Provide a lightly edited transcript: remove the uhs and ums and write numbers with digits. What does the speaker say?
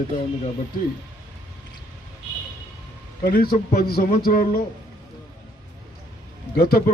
ఉంది కాబట్టి కనీసం 10 సంవత్సరాల్లో గత.